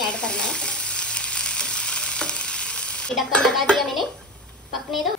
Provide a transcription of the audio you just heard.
Add करना है। ढक्कन लगा दिया मैंने, पकने दो।